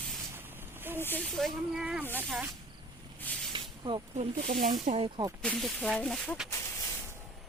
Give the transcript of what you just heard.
กุ้งสวยๆงามๆนะคะ ขอบคุณทุกกำลังใจขอบคุณทุกไลค์นะคะ